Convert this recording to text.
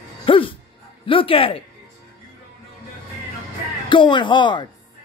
Look at it. Going hard.